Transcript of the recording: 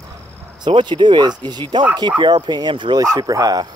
So what you do is you don't keep your RPMs really super high.